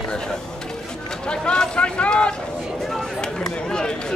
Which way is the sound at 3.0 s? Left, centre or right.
Centre.